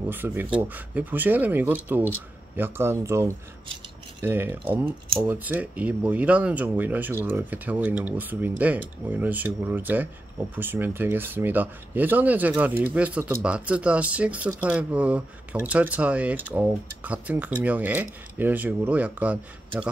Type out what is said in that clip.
모습이고, 보시게 되면 이것도 약간 좀, 네, 뭐지? 이 뭐 일하는 중 뭐 이런 식으로 이렇게 되어 있는 모습인데, 뭐 이런 식으로 이제 보시면 되겠습니다. 예전에 제가 리뷰했었던 마츠다 CX-5 경찰차의 같은 금형에 이런 식으로 약간